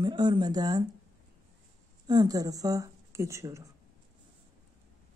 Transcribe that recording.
Örmeden ön tarafa geçiyorum.